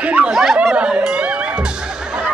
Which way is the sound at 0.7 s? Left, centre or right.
Right.